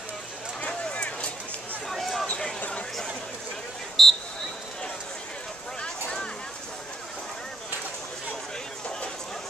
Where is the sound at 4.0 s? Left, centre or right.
Centre.